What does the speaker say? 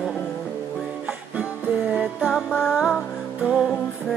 ʻe te tama tou.